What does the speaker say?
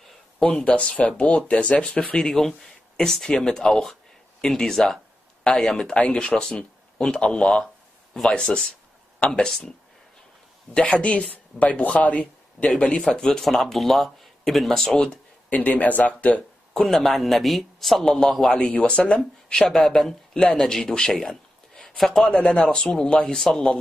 Und das Verbot der Selbstbefriedigung ist hiermit auch in dieser Ayah mit eingeschlossen und Allah weiß es am besten. Der Hadith bei Bukhari, der überliefert wird von Abdullah ibn Mas'ud, in dem er sagte: Kunna ma'an Nabi sallallahu alaihi wasallam shababan la najidu shay'an. فقال لنا رسول الله صلى